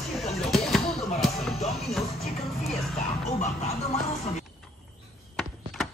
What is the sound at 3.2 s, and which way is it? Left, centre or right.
Music, left.